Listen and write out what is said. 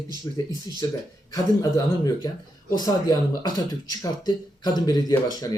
71'de İsviçre'de kadın adı anılmıyorken o Sadiye Hanım'ı Atatürk çıkarttı, kadın belediye başkanı.